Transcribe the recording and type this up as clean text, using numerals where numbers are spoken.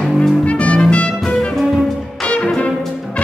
(no speech)